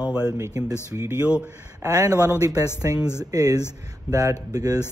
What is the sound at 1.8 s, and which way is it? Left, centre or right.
Speech, right.